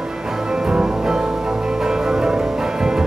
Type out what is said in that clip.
(no speech)